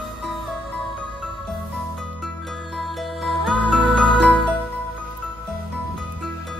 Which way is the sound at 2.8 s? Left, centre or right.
Centre.